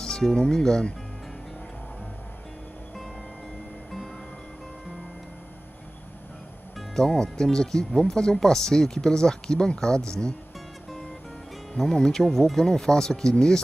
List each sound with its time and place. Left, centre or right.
0.0 s speech: centre
7.0 s speech: centre
11.7 s speech: centre